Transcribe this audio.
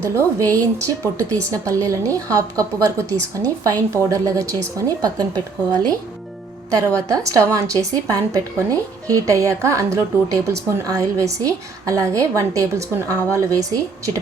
అందులో వేయించి పొట్టు తీసిన పల్లీలని హాఫ్ కప్పు వరకు తీసుకొని ఫైన్ పౌడర్లాగా చేసుకొని పక్కన పెట్టుకోవాలి. తర్వాత స్టవ్ ఆన్ చేసి ప్యాన్ పెట్టుకొని హీట్ అయ్యాక అందులో 2 table spoon oil వేసి, అలాగే 1 టేబుల్ స్పూన్ ఆవాలు వేసి.